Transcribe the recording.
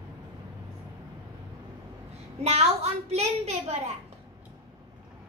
Now on plain paper wrap.